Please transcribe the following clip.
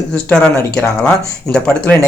சிஸ்டராக நடிக்கிறாங்களாம். இந்த படத்தில்.